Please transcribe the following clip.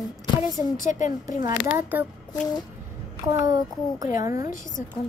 Haideți să începem prima dată cu creionul și să